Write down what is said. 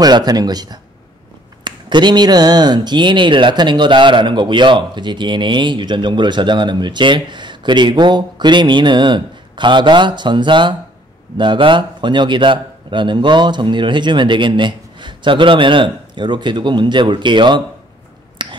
나타낸 것이다. 그림 1은 DNA를 나타낸 거다라는 거고요. 그지? DNA 유전 정보를 저장하는 물질. 그리고 그림 2는 가가 전사, 나가 번역이다 라는 거 정리를 해주면 되겠네. 자, 그러면은 이렇게 두고 문제 볼게요.